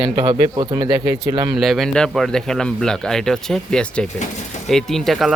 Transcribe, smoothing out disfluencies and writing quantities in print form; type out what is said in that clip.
হবে। প্রথমে দেখিয়েছিলাম ল্যাভেন্ডার, পরে দেখালাম ব্ল্যাক, আর এটা হচ্ছে পেঁয়াজ টাইপের। এই তিনটা কালার।